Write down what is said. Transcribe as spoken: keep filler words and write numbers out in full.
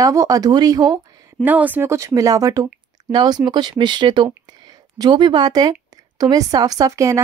ना वो अधूरी हो, ना उसमें कुछ मिलावट हो, ना उसमें कुछ मिश्रित हो। जो भी बात है तुम्हें साफ साफ कहना।